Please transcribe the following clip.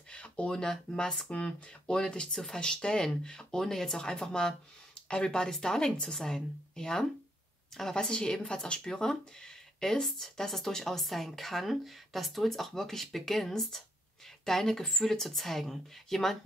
Ohne Masken, ohne dich zu verstellen, ohne jetzt auch einfach mal everybody's darling zu sein, ja? Aber was ich hier ebenfalls auch spüre, ist, dass es durchaus sein kann, dass du jetzt auch wirklich beginnst, deine Gefühle zu zeigen, jemanden